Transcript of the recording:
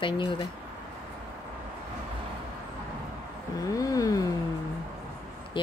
ꓔꓯ ꓠꓬꓲ ꓐꓯ.